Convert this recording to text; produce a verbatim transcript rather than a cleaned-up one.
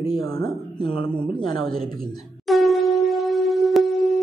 Video ആണ് നിങ്ങളുടെ മുമ്പിൽ ഞാൻ അവതരിപ്പിക്കുന്നത്.